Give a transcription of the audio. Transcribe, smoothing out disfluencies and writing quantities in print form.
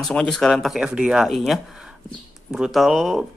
Langsung aja sekalian pakai FDAI nya. Brutal.